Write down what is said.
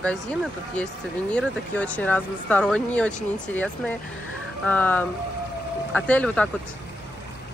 Магазины, тут есть сувениры такие очень разносторонние, очень интересные. Отель вот так вот.